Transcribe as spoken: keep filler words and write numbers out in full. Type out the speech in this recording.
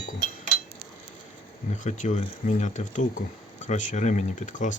Не хотіли міняти втулку, краще ремені підкласти.